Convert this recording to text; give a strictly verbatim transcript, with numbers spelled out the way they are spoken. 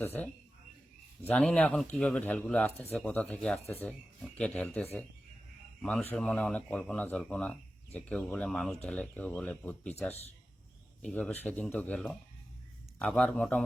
আসতেছে। জানি না এখন কিভাবে ঢেলগুলো আসতেছে, কোথা থেকে আসতেছে, কে ঢেলতেছে। মানুষের মনে অনেক কল্পনা জল্পনা যে কেউ বলে মানুষ ঢেলে, কেউ বলে ভূত পিশাচ। এইভাবে সেদিন তো গেল। আবার মোটামুটি।